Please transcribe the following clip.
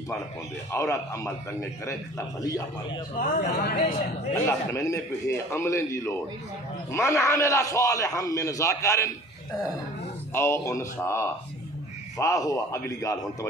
بݨ پوندے، عورت عمل چنڳے کرے تاں ولی بݨ پوندے۔ اللہ فرمیندے، میکوں ہے عملیں دی لوڑ۔ من عمل صالحا من ذکر او انثیٰ وہو، اڳلی ڳالھ ہݨ توجہ۔